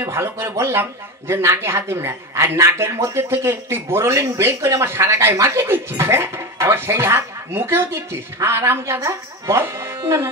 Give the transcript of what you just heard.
ভালো করে বললাম যে নাকে হাত দিবি না, আর নাকের মধ্যে থেকে তুই বোরোলিন বের করে আমার সারা গায়ে মাখিয়ে দিচ্ছিস। হ্যাঁ, আবার সেই হাত মুখেও দিচ্ছিস। হ্যাঁ আরাম জাদা বল। না না।